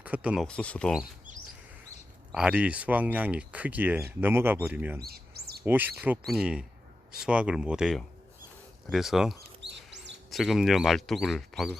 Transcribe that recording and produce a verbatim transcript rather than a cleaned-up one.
컸던 옥수수도 알이 수확량이 크기에 넘어가 버리면 오십 퍼센트뿐이 수확을 못해요. 그래서 지금 여 말뚝을 박아.